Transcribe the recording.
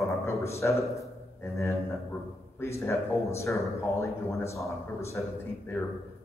On October 7th, and then we're pleased to have Cole and Sarah McCauley join us on October 17th. They are